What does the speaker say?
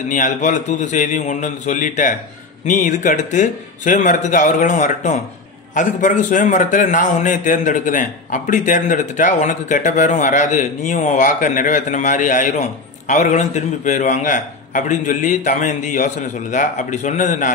நீ அது போல தூது செய்தியும் கொண்டு வந்து சொல்லிட்ட. நீ இதுக்கு அடுத்து சுயம்வரத்துக்கு அவர்களும் வரட்டும், அதுக்கு பிறகு சுயம்வரத்தில் நான் உன்னைய தேர்ந்தெடுக்கிறேன். அப்படி தேர்ந்தெடுத்துட்டா உனக்கு கெட்ட பேரும் வராது, நீயும் உன் வாக்கை நிறைவேற்றின மாதிரி ஆயிரும், அவர்களும் திரும்பி போயிடுவாங்க அப்படின்னு சொல்லி தமயந்தி யோசனை சொல்லுதா. அப்படி சொன்னதுனால.